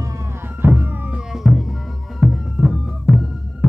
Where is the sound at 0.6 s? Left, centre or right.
Right.